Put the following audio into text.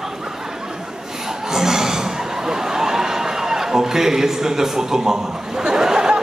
Okay, jetzt könnt ihr Foto machen.